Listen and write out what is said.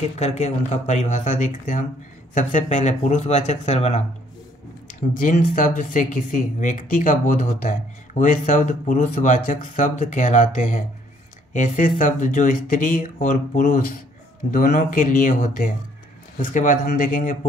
एक करके उनका परिभाषा देखते हैं हम। सबसे पहले पुरुषवाचक सर्वनाम। जिन शब्द से किसी व्यक्ति का बोध होता है वे शब्द पुरुषवाचक शब्द कहलाते हैं। ऐसे शब्द जो स्त्री और पुरुष दोनों के लिए होते हैं। उसके बाद हम देखेंगे।